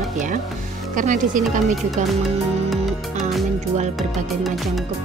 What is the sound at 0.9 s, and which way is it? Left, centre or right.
Speech, right.